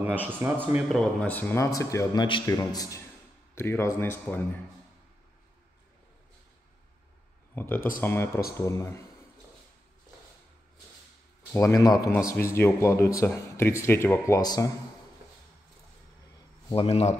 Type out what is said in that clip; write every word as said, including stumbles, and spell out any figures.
Одна шестнадцать метров, одна семнадцать и одна четырнадцать. Три разные спальни. Вот это самое просторное. Ламинат у нас везде укладывается тридцать третьего класса. Ламинат.